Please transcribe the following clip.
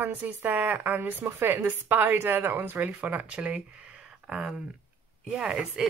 Pansies there, and Miss Muffet and the Spider. That one's really fun actually. Yeah, it's